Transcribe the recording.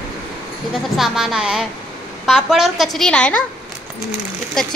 इतना सब सामान आया है। पापड़ और कचरी लाए ना, एक कचरी।